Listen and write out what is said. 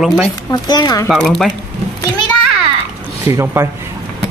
ลงไป มากินหน่อย ปักลงไป กินไม่ได้ ถีลงไป